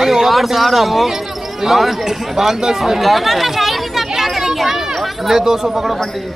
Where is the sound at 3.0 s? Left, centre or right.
Centre.